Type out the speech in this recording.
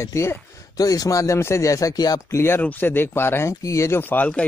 रहती है। तो इस माध्यम से जैसा कि आप क्लियर रूप से देख पा रहे हैं कि ये जो फॉल का